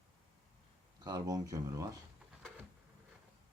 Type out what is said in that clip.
Karbon kömürü var.